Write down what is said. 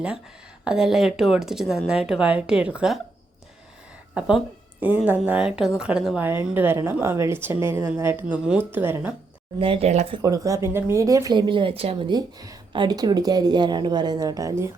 അതെല്ലാം ഇട്ട് കൊടുത്തിട്ട് നന്നായിട്ട് വഴറ്റിയെടുക്കുക. അപ്പം ഇനി നന്നായിട്ടൊന്ന് കിടന്ന് വഴണ്ട് വരണം. ആ വെളിച്ചെണ്ണയിൽ നന്നായിട്ടൊന്ന് മൂത്ത് വരണം. നന്നായിട്ട് ഇളക്കി കൊടുക്കുക. പിന്നെ മീഡിയം ഫ്ലെയിമിൽ വെച്ചാൽ മതി, അടിച്ചു പിടിക്കാതിരിക്കാനാണ് പറയുന്നത് കേട്ടോ. അല്ലെങ്കിൽ.